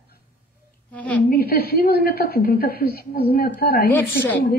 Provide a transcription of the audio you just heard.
Ifassen-im ur tezmireḍ ad teddmeḍ afus-im, ur tezmireḍ ara. D afcal.